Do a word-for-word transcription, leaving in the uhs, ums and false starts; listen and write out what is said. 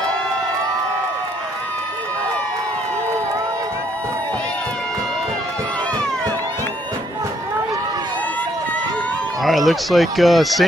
All right, looks like uh, Saint.